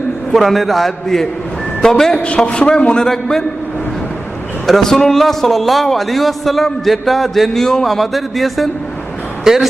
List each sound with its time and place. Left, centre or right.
0.3 s a man's voice: centre
2.1 s a man's voice: left
4.6 s a man's voice: centre
9.4 s speech: centre